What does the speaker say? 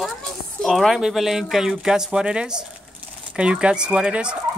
All right, Maybelline, can you guess what it is? Can you guess what it is?